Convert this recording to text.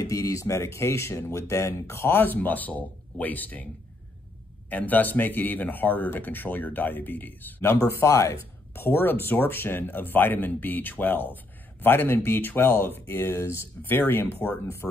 Diabetes medication would then cause muscle wasting and thus make it even harder to control your diabetes. Number 5, poor absorption of vitamin B12. Vitamin B12 is very important for